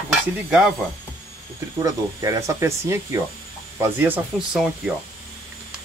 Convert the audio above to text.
Você ligava o triturador, que era essa pecinha aqui, ó. Fazia essa função aqui, ó.